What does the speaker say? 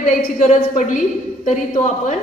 द्यायची गरज पडली तरी तो आपण.